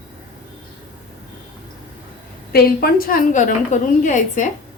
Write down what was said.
तेल पण छान गरम करून घ्यायचे.